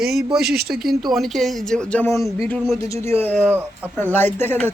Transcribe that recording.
এই বৈশিষ্ট্য কিন্তু অনেকেই যেমন ভিডিওর মধ্যে যদি আপনার লাইট দেখা যাচ্ছে।